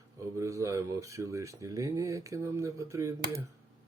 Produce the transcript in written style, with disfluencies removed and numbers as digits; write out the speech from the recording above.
Обрізаємо всі лишні лінії, які нам не потрібні.